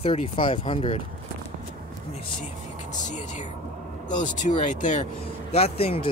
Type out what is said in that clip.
3500. Let me see if you can see it here. Those two right there. That thing